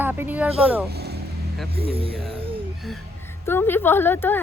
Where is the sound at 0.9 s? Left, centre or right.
Right.